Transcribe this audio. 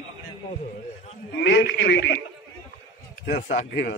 मेरठ की बेटी।